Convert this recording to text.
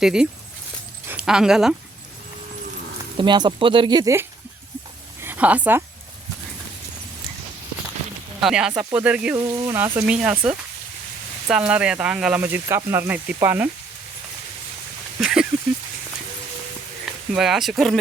ते ती अंगाला. तर मी असा पदर घेते असा, आणि असा पदर घेऊन असं मी असं चालणार आहे आता अंगाला, म्हणजे कापणार नाही ती पानं. बघा, असे करून.